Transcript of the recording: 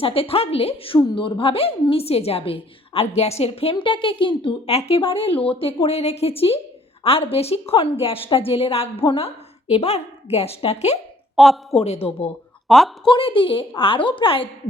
সাথে থাকলে সুন্দরভাবে মিশে যাবে। আর গ্যাসের ফ্লেমটাকে কিন্তু একেবারে লোতে করে রেখেছি, আর বেশিক্ষণ গ্যাসটা জেলে রাখবো না। এবার গ্যাসটাকে অফ করে দেবো। অফ করে দিয়ে আরও প্রায়